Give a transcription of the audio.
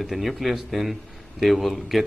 The nucleus, then they will get.